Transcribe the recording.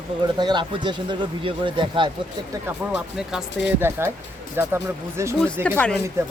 করে থাকেন। আপু যে সুন্দর করে ভিডিও করে দেখায়, প্রত্যেকটা কাপড় আপনার কাছ থেকে দেখায়, যাতে আমরা বুঝে শুনে দেখে শুনে নিতে।